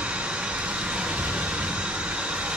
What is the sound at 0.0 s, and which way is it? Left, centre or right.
Vehicle, right.